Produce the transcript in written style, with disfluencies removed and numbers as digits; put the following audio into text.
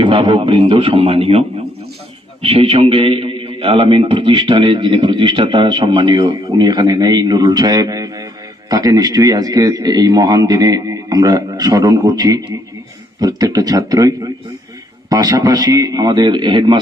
অভিভাবক বৃন্দ সম্মানীয়, সেই সঙ্গে আলামিন প্রতিষ্ঠানের যিনি প্রতিষ্ঠাতা সম্মানীয়, উনি এখানে নেই, নুরুল সাহেব, তাকে নিশ্চয়ই আজকে এই মহান দিনে আমরা স্মরণ করছি প্রত্যেকটা ছাত্রই। পাশাপাশি আমাদের হেডমাস্টার।